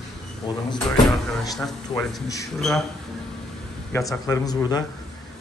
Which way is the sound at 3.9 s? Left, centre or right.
Centre.